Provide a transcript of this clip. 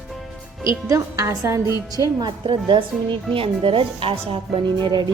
એકદમ આસાન રીત છે, માત્ર 10 મિનિટની અંદર જ આ શાક બનીને રેડી.